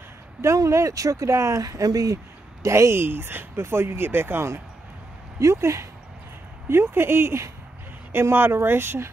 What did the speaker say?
Don't let it trickle down and be days before you get back on it. You can eat in moderation.